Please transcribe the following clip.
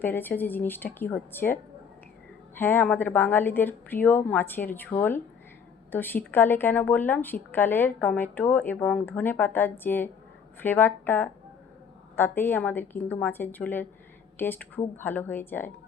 পেরেছো যে জিনিসটা কি হচ্ছে। হ্যাঁ, আমাদের বাঙালিদের প্রিয় মাছের ঝোল। তো শীতকালে কেন বললাম, শীতকালের টমেটো এবং ধনে পাতার যে ফ্লেভারটা, তাতেই আমাদের কিন্তু মাছের ঝোলের টেস্ট খুব ভালো হয়ে যায়।